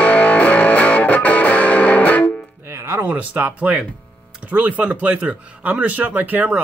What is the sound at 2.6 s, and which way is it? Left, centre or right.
Music, right.